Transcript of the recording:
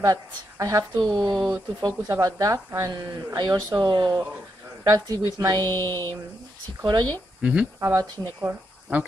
But I have to focus about that, and I also practice with my psychology about in the court.